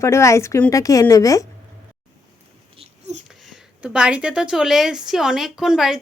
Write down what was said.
পরে আইসক্রিমটা খেয়ে নেবে। তো বাড়িতে তো চলে এসেছি, অনেকক্ষণ বাড়িতে।